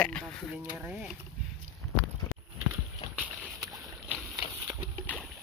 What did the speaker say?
Nyere.